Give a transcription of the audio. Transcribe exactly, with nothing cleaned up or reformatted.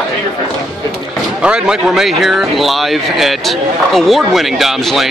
All right, Mike Werme here live at award-winning Dom's Lane.